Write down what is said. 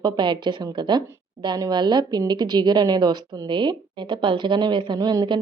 Add చేసాం కదా, దానివల్ల పిండికి జిగురు అనేది వస్తుంది. అయితే పలచగానే వేసాను, ఎందుకంటే.